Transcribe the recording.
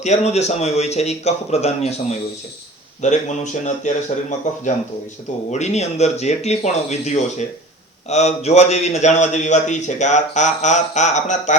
અત્યારનો જે સમય હોય છે એ કફ પ્રધાન્ય સમય હોય છે. દરેક મનુષ્યને અત્યારે શરીરમાં કફ જામતો હોય છે. તો હોળીની અંદર જેટલી પણ વિધિઓ છે, જોવા જેવી ને જાણવા જેવી વાત એ છે કે આ આપણા.